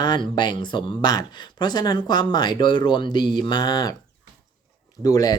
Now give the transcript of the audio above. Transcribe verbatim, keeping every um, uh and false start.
านแบ่งสมบัติ เพราะฉะนั้นความหมายโดยรวมดีมาก ดูแล